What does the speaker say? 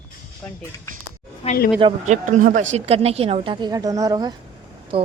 Continue. Finally મિત્રો, આપણે ટ્રેક્ટરને ભાઈ સીટ કાઢી નાખીને હવે ટાંકી કાઢવાનો વારો છે. તો.